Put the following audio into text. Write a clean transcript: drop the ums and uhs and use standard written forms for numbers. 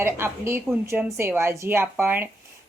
आपली कुंचम सेवा जी आपण